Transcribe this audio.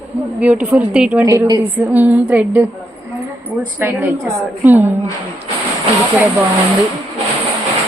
Beautiful, ₹320 thread. Wool స్టైల్లో ఇచ్చేసారు. ఇది కూడా బాగుంది.